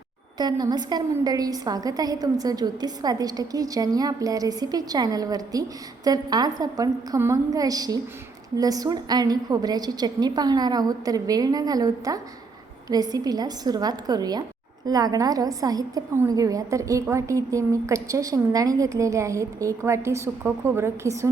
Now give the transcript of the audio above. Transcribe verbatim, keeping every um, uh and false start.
तर नमस्कार मंडळी, स्वागत आहे तुमचं ज्योती स्वादिष्ट किचन या आपल्या रेसिपी चॅनलवरती. तर आज आपण खमंग अशी लसूण आणि खोबऱ्याची चटणी पाहणार आहोत. तर वेळ न घालवता रेसिपीला सुरुवात करूया. लागणारं साहित्य पाहून घेऊया. तर एक वाटी इथे मी कच्चे शेंगदाणे घेतलेले आहेत, एक वाटी सुकं खोबरं खिसून.